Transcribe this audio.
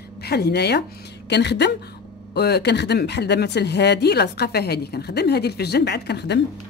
بحال هنايا كنخدم بحال دابا مثلا هادي لاصقه فيها هادي، كنخدم هادي في الجنب، عاد كنخدم.